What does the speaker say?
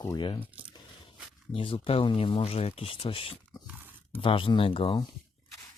Niezupełnie może jakieś coś ważnego.